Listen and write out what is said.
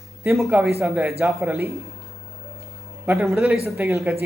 திமுகவை சார்ந்த ஜாஃபர் அலி மற்றும் விடுதலை சிறுத்தைகள் கட்சி.